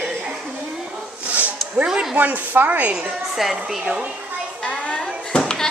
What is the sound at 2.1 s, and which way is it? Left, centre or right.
Speech, right.